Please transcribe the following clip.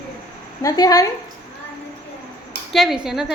નથી હારી? કેવી છે? નથી.